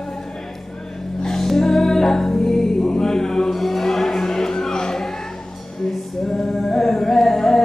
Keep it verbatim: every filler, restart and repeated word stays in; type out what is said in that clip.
Should I feel discouraged?